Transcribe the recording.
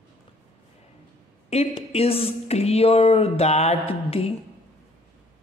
It is clear that the